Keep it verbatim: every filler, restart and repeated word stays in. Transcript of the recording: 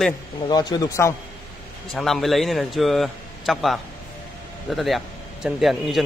Lên, nhưng mà do chưa đục xong, sang năm mới lấy nên là chưa chắp vào. Rất là đẹp, chân tiền cũng như chân.